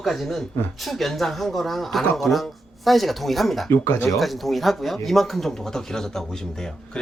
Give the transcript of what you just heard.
까지는 축 연장한 거랑 안 한 거랑 사이즈가 동일합니다. 요까지요? 여기까지는 동일하고요. 예. 이만큼 정도가 더 길어졌다고 보시면 돼요.